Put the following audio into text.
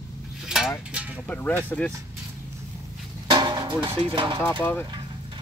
All right, I'm gonna put the rest of this Worcestershire seasoning on top of it.